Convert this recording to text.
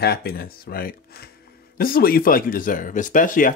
Happiness, right? This is what you feel like you deserve, especially after.